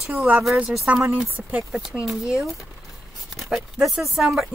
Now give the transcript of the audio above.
Two lovers, or someone needs to pick between you. But this is somebody,